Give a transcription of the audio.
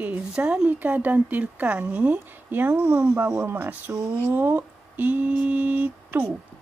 Zalika dan tilka ni yang membawa maksud itu.